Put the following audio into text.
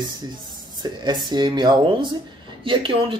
SMA 11, e aqui onde